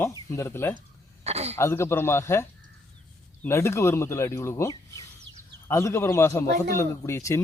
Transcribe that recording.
இந்த இடத்துல. அதுக்கப்புறமாக நடுக்கு வருமத்தில் அடி விழுகும். அதுக்கப்புறமாக முகத்தில் இருக்கக்கூடிய.